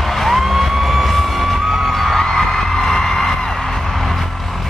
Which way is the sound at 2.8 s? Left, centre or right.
Centre.